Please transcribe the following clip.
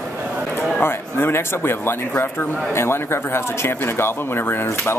Alright, and then next up we have Lightning Crafter, and Lightning Crafter has to champion a goblin whenever it enters the